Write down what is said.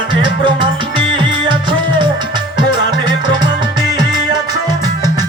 প্রমাণ দিয়াছ, কোরআনে প্রমাণ দিয়াছ।